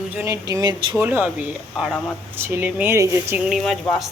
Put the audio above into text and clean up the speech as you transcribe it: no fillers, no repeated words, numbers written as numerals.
দুজনের ডিমের ঝোল হবে, আর আমার ছেলে মেয়ের এই যে চিংড়ি মাছ।